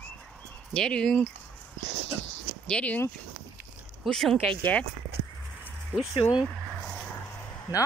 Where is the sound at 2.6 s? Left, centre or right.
Centre.